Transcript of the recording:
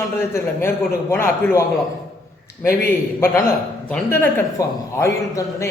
தெரியல. மேற்கோர்ட்டுக்கு போனால் அப்பீல் வாங்கலாம் மேபி. பட் ஆனால் தண்டனை கன்ஃபார்ம், ஆயுள் தண்டனை.